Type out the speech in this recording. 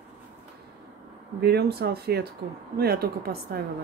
Берем салфетку. Ну, я только поставила.